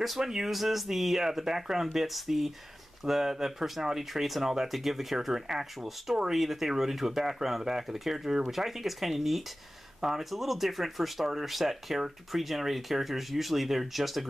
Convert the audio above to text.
This one uses the background bits, the personality traits and all that to give the character an actual story that they wrote into a background on the back of the character, which I think is kind of neat. It's a little different for starter set character, pre-generated characters. Usually they're just a